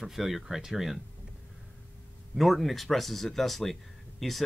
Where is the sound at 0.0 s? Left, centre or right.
Centre.